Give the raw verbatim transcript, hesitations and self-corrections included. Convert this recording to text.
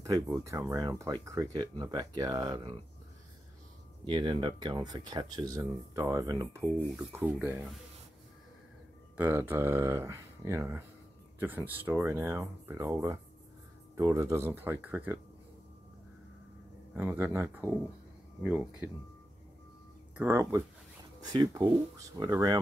People would come round and play cricket in the backyard, and you'd end up going for catches and dive in the pool to cool down. But, uh, you know, different story now, a bit older. Daughter doesn't play cricket, and we've got no pool. You're kidding. Grew up with a few pools, went around.